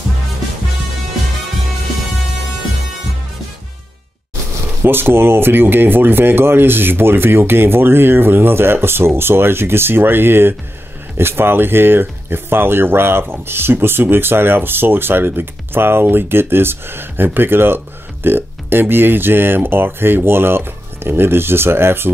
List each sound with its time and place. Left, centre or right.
4.8 s speech: right